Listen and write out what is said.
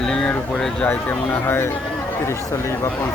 বিল্ডিংয়ের উপরে যাইতে মনে হয় 30, 40 বা 50।